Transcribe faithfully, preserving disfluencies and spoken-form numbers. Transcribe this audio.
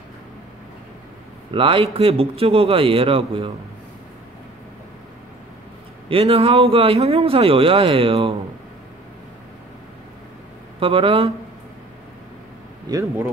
like의 목적어가 얘라고요. 얘는 how가 형용사여야 해요. 봐봐라. 얘는 뭐라고?